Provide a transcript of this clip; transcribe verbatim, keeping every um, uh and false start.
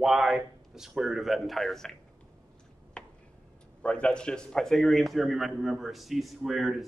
Y, the square root of that entire thing. Right, that's just Pythagorean theorem. You might remember c squared is